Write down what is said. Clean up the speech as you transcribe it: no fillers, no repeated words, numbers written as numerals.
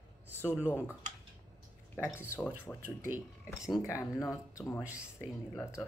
So long. That is all for today. I think I'm not too much saying a lot of.